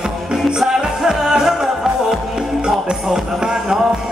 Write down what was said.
สารเธอแล้วเมื่อพะวงพอไปส่งละบ้านน้อง